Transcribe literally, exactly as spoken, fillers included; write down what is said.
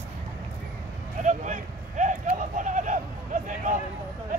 Adam, quick! Hey, cover for Adam! Nasir drop!